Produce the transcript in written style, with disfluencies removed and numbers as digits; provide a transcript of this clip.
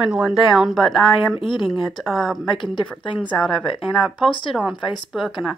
Dwindling down, but I am eating it, making different things out of it. And I posted on Facebook, and I